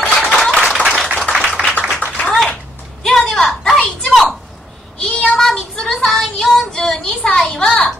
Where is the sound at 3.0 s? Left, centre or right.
Centre.